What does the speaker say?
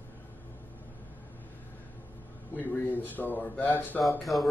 We reinstall our backstop cover.